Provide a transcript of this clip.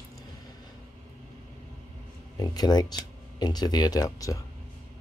And connect into the adapter.